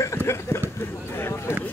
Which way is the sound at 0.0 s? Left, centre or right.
Left.